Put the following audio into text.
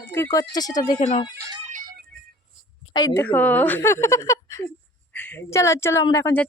কি করছে সেটা দেখে নাও। এই দেখো, চলো চলো আমরা এখন যাচ্ছি।